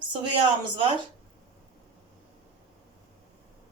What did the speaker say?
Sıvı yağımız var.